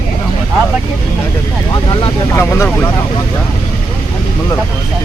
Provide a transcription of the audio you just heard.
ఆ బడ్జెట్. ముందర పోయి ముందర.